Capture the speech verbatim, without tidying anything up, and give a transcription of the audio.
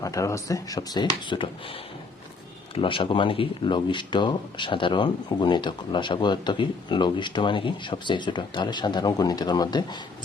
আঠারো হচ্ছে সবচেয়ে ছোট। লসাগু মানে কি? লঘিষ্ঠ সাধারণ গুণিতক। লসাগু অর্থ কি? লঘিষ্ঠ মানে কি? সবচেয়ে ছোট। তাহলে সাধারণ গুণিতকের মধ্যে।